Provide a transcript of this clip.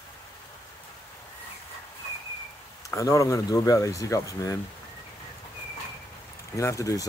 I know what I'm going to do about these hiccups, man. I'm going to have to do